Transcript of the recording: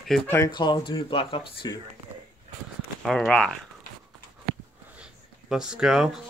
He's playing Call of Duty Black Ops 2. Alright. Let's go.